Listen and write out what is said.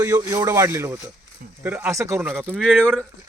एवढं वाढलेलं होतं. तर असं करू नका, तुम्ही वेळेवर.